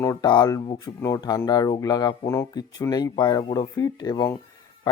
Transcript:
টাল, বুক শুকনো, ঠান্ডা, রোগ লাগা কোনো কিচ্ছু নেই। পায়রা পুরো ফিট এবং।